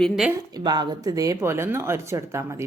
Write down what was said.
ഇതിന്റെ ഭാഗത്ത് ഇതേപോലെ ഒന്ന് ഉരച്ചെടുത്താൽ മതി.